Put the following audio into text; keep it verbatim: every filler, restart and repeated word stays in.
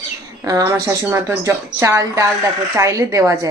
আমার শাশুড়িমা তো চাল ডাল দেখো চাইলে দেওয়া যায়।